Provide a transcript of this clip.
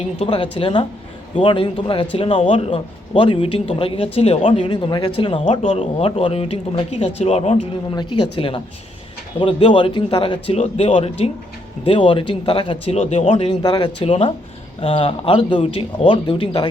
তোমরা খাচ্ছিলে না। You weren't eating, তোমরা খাচ্ছিলে না। Were you eating? তোমরা কি খাচ্ছিলে? Weren't you eating? তোমরা খাচ্ছিলে না। What were you eating? তোমরা কি খাচ্ছিল? Weren't you eating? তোমরা কি খাচ্ছিলে না? তারপরে they were eating, তারা খাচ্ছিল। They were eating, they were eating, তারা খাচ্ছিল। They weren't eating, তারা খাচ্ছিল না। Are they eating? Were they eating? তারা।